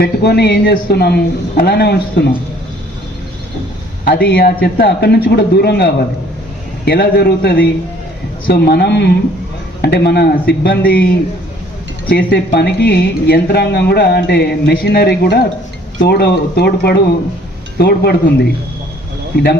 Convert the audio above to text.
పెట్టుకొని ఏం చేస్తున్నాము? అలానే ఉంచుతున్నాం. అది ఆ చెత్త అక్కడి నుంచి కూడా దూరం కావాలి. ఎలా జరుగుతుంది? సో మనం అంటే మన సిబ్బంది చేసే పనికి యంత్రాంగం కూడా అంటే మెషినరీ కూడా తోడ్పడుతుంది. ఈ.